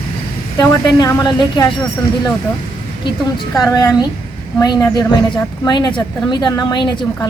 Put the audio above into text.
तेव्हा त्यांनी आम्हाला लेखी आश्वासन दिलं होतं की तुमची कारवाई आम्ही महिन्या दीड महिन्याच्या आत, महिन्याच्या आत. तर मी त्यांना महिन्याची काल.